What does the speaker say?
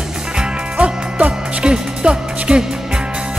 Otočky, točky.